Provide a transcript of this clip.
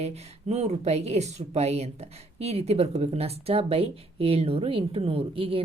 100 ರೂಪಾಯಿಗೆ ಎಷ್ಟು ರೂಪಾಯಿ ಅಂತ ಈ ರೀತಿ ಬರ್ಕೋಬೇಕು. ನಷ್ಟ ಬೈ 700 ಇಂಟು 100. ಈಗ.